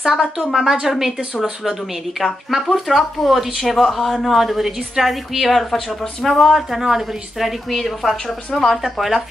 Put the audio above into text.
Sabato, ma maggiormente solo sulla domenica. Ma purtroppo dicevo, oh no, devo registrare di qui, lo faccio la prossima volta, no, devo registrare di qui, devo farlo la prossima volta. Poi alla